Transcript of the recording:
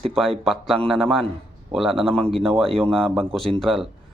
Patlang na naman. Wala na namang ginawa yung Bangko Sentral.